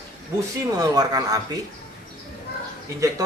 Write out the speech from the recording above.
Busi mengeluarkan api, injektor.